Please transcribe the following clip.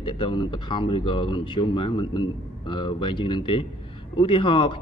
ទាក់ទងនឹងបឋមឬក៏កម្រិតមធ្យមបាទមិនវែងជាងនឹងទេឧទាហរណ៍។